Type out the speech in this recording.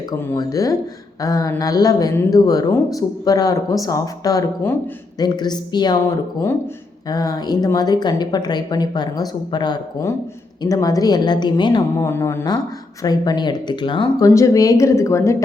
இருக்கும் போது நல்லா வெந்து வரும், சூப்பராக இருக்கும், சாஃப்டாக இருக்கும், தென் கிறிஸ்பியாகவும் இருக்கும். இந்த மாதிரி கண்டிப்பாக ட்ரை பண்ணி பாருங்கள், சூப்பராக இருக்கும். இந்த மாதிரி எல்லாத்தையுமே நம்ம ஒன்று ஒன்றா ஃப்ரை பண்ணி எடுத்துக்கலாம். கொஞ்சம் வேகிறதுக்கு வந்து.